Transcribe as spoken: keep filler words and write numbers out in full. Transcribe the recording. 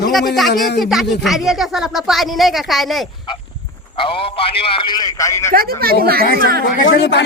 का ती टाकी ती टाकी खाली आहे, त्या आपलं पाणी नाही का काय नाही. अहो, पाणी मारलेलं आहे काही. कधी पाणी मारलं?